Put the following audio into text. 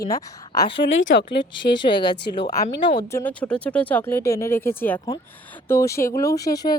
না, আসলেই চকলেট শেষ হয়ে গেছিলো। আমি না ওর জন্য ছোট ছোট চকলেট এনে রেখেছি এখন, তো সেগুলোও শেষ হয়ে।